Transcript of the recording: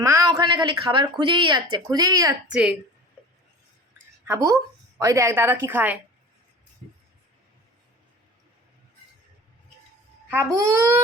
মা ওখানে খালি খাবার খুঁজেই যাচ্ছে, খুঁজেই যাচ্ছে। হাবু, ওই দেখ দাদা কি খায়। হাবু।